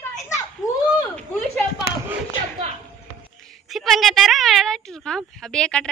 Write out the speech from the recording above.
இப்போ இங்கே தருண் விளையாட்டு இருக்கான், அப்படியே கட்டுறேன்.